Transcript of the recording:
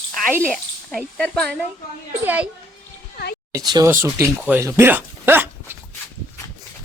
આઈ લે, આઈ તાર પાન આઈ લે આઈ. છે શૂટિંગ ખોય છે. બીરા. હા.